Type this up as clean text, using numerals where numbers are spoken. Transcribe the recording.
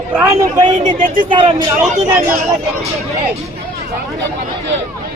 ప్రాణం పోయింది, తెచ్చిస్తారా మీరు? అవుతుందా మీ వల్ల?